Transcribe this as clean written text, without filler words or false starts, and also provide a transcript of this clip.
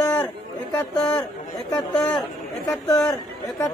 71 71 71 71.